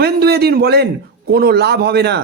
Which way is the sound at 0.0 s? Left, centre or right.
Right.